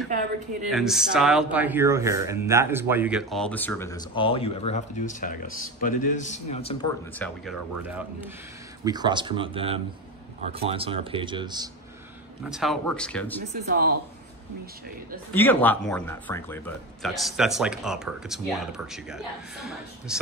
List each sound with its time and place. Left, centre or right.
0.7 s speech: centre
7.2 s speech: centre
12.4 s speech: centre
13.6 s speech: right
15.3 s speech: centre